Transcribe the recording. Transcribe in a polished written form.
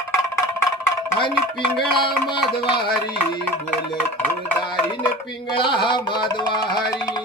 आणि पिंगळा माधवारी बोल फौजदारीन पिंगळा माधवारी.